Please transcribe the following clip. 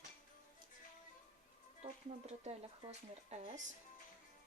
Топ на бретелях, розмір S.